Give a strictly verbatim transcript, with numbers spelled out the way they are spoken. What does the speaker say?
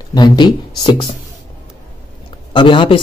Ninety six. अब यहाँ पे।